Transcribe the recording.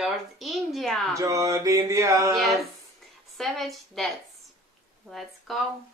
George Indian. George Indian. Yes. Savage Death. Let's go.